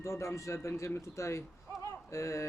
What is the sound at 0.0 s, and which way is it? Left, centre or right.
A man's voice, left.